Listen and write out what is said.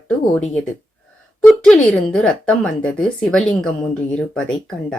ஓடியது. புற்றிலிருந்து ரத்தம் வந்தது. சிவலிங்கம் ஒன்று இருப்பதைக் கண்டார்.